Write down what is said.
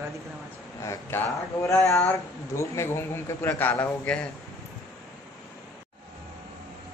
दिख रहा हूँ आज। क्या गोरा यार, धूप में घूम घूम के पूरा काला हो गया है।